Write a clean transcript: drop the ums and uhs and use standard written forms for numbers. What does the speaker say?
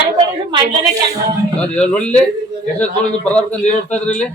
ನೋಡಿ, ಎಷ್ಟು ದೂರದಿಂದ ಬರ್ಲಾರ್ದ ನೀರು ಬರ್ತಾ ಇದ್ರಿ ಇಲ್ಲಿ.